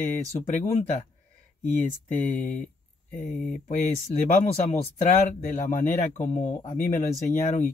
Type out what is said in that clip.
Su pregunta. Y pues le vamos a mostrar de la manera como a mí me lo enseñaron y